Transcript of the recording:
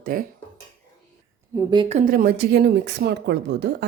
ನೀವು ಬೇಕಂದರೆ ಮಜ್ಜಿಗೆನೂ ಮಿಕ್ಸ್ ಮಾಡ್ಕೊಳ್ಬೋದು.